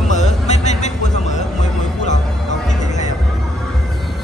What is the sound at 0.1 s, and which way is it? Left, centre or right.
Music, left.